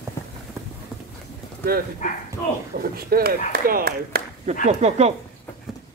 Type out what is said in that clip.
Good. Good. Dive. Go, go, go, go.